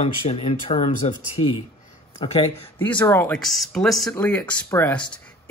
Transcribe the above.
Function in terms of t. Okay, these are all explicitly expressed.